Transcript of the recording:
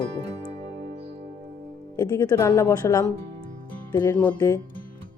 করব। এদিকে তো রান্না বসালাম, তেলের মধ্যে।